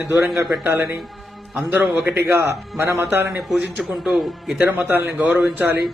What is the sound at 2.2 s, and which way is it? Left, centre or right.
A man's voice, right.